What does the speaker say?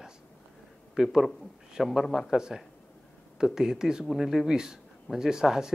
Paper 100 मार्काचा आहे, तर 33 गुणिले 20 म्हणजे 600.